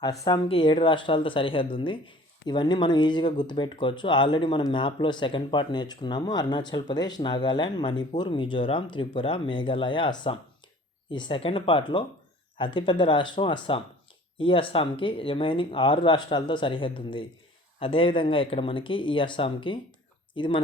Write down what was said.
అస్సాంకి 7 రాష్ట్రాలతో సరిహద్దు ఉంది. ఇవన్నీ మనం ఈజీగా గుర్తుపెట్టుకోవచ్చు. ఆల్రెడీ మనం మ్యాప్లో సెకండ్ పార్ట్ నేర్చుకున్నాము. అరుణాచల్ ప్రదేశ్, నాగాల్యాండ్, మణిపూర్, మిజోరాం, త్రిపుర, మేఘాలయ, అస్సాం. ఈ సెకండ్ పార్ట్లో అతిపెద్ద రాష్ట్రం అస్సాం. ఈ అస్సాంకి రిమైనింగ్ 6 రాష్ట్రాలతో సరిహద్దు ఉంది. అదేవిధంగా ఇక్కడ మనకి ఈ అస్సాంకి ఇది మన.